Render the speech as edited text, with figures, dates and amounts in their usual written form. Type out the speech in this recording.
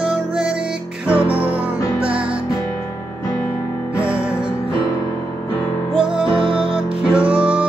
Already, come on back and walk your